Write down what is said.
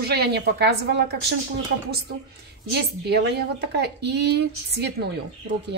Уже я не показывала, как шинкую капусту. Есть белая вот такая и цветную. Руки я